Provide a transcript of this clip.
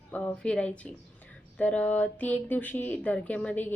फिरायची. तर ती एक दिवशी दर्ग्यामध्ये.